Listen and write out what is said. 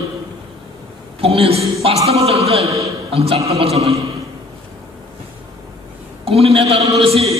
Phungni 5ta bacha hwnkhe ang 4ta bachanai. Kumuni neta rok si.